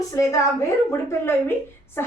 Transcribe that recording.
లేదా వేరు బుడిపెల్లో ఇవి.